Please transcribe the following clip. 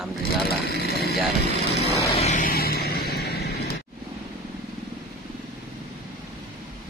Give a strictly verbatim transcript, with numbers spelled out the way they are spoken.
Alhamdulillah lah, jarang-jarang.